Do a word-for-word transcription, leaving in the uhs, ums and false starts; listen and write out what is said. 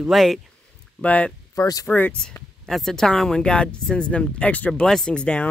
Late, but first fruits, that's the time when God sends them extra blessings down.